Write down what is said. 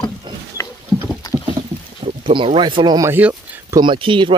Put my rifle on my hip, put my keys right.